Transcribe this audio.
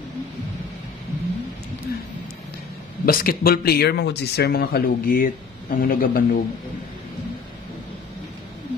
Basketball player man gud si sir, mga kalugit. Amo nagabanog.